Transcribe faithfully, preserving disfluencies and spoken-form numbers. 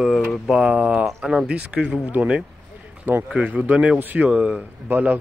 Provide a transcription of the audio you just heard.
Euh, bah, un indice que je vais vous donner. Donc je vais vous donner aussi euh, bah, la